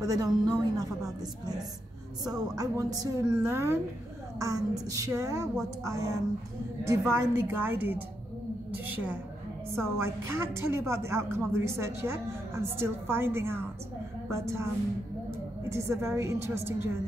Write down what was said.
But they don't know enough about this place. So I want to learn and share what I am divinely guided to share. So I can't tell you about the outcome of the research yet. I'm still finding out. But it is a very interesting journey.